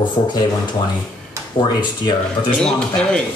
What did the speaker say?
Or 4K 120, or HDR, but there's more on the back.